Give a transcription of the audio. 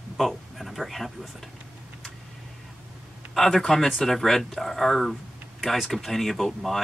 bow, and I'm very happy with it. Other comments that I've read are guys complaining about